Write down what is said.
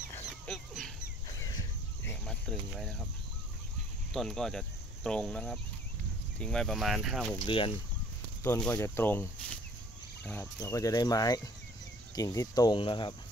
เนี่ยมัดตรึงไว้นะครับ ต้นก็จะตรงนะครับ ทิ้งไว้ประมาณ 5-6 เดือน ต้นก็จะตรงนะครับ เราก็จะได้ไม้กิ่งที่ตรงนะครับ